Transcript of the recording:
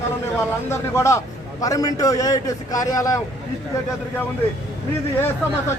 వాళ్ళందరినీ కూడా permanent AITUC కార్యాలయం ఈస్ట్ గేట్ ఎదురుగా ఉంది. మీది ఏ సమస్య?